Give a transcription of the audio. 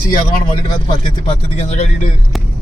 అదమాట మళ్ళీ పెద్ద పత్తి పత్తి గింజగాడు.